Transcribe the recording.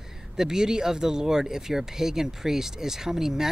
The beauty of the Lord, if you're a pagan priest, is how many